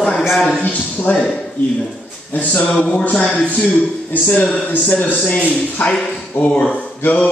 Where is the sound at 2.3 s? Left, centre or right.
Left.